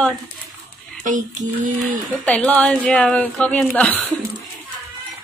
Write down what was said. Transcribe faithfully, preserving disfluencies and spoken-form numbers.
Tay kia. Cái tay lo ra khó biên đâu.